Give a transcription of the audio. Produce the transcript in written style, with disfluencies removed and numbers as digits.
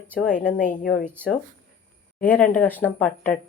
അതിൽ നെയ്യ് ഒഴിച്ചു. ചെറിയ 2 കഷ്ണം പട്ട.